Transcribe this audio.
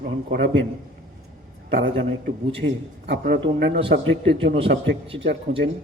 গ্রহণ করাবেন তারা যেন একটু বুঝে। আপনারা তো অন্যান্য সাবজেক্টের জন্য সাবজেক্ট টিচার খোঁজেন।